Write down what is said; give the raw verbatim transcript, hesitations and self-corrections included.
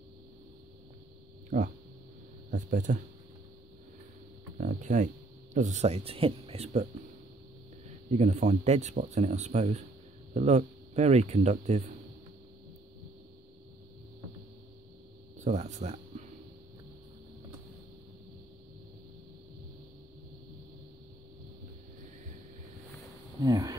Oh, that's better. Okay, as I say, it's hit and miss, but you're gonna find dead spots in it, I suppose. But look, very conductive. So that's that. Now,